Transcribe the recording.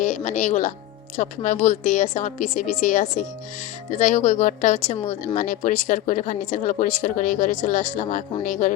মানে এগুলা সবসময় বলতেই আছে, আমার পিছে পিছেই আছে। তো যাই হোক, ওই ঘরটা হচ্ছে মানে পরিষ্কার করে, ফার্নিচারগুলো পরিষ্কার করে এই ঘরে চলে আসলাম। এখন এই ঘরে।